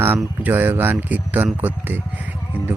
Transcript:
নাম জয়গান কীর্তন করতে, কিন্তু।